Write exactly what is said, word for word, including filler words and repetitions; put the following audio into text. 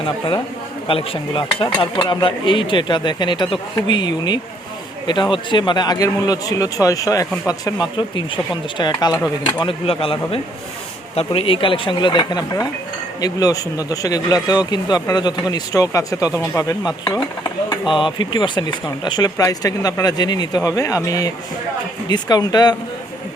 আপনারা কালেকশানগুলো। আচ্ছা, তারপরে আমরা এইটা এটা দেখেন, এটা তো খুবই ইউনিক। এটা হচ্ছে মানে আগের মূল্য ছিল ছয়শো, এখন পাচ্ছেন মাত্র তিনশো পঞ্চাশ টাকা। কালার হবে কিন্তু, অনেকগুলো কালার হবে। তারপরে এই কালেকশানগুলো দেখেন আপনারা, এগুলোও সুন্দর দর্শক। এগুলোতেও কিন্তু আপনারা যতক্ষণ স্টক আছে ততক্ষণ পাবেন মাত্র fifty percent discount. আসলে প্রাইসটা কিন্তু আপনারা জেনে নিতে হবে। আমি ডিসকাউন্টটা।